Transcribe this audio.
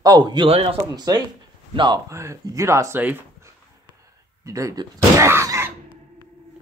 Oh, you landed on something safe? No, you're not safe.